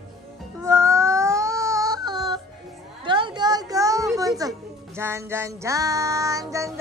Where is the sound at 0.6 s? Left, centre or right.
Centre.